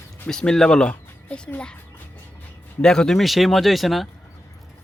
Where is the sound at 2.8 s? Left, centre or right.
Centre.